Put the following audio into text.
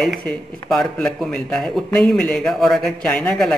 से spark plug को मिलता है उतना ही मिलेगा, और अगर चाइना का